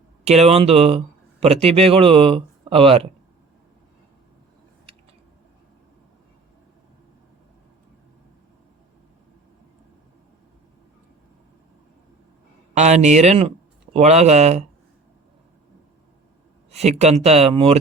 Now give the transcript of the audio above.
ಕೆಲವೊಂದು ಪ್ರತಿಭೆಗಳು ಅವ. ಆ ನೀರಿನ ಒಳಗ ಸಿಕ್ಕಂತ.